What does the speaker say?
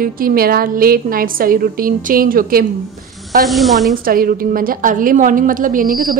कि मेरा late night study routine change होके early morning study routine बन जाए। अर्ली मॉर्निंग मतलब ये नहीं कि सुबह।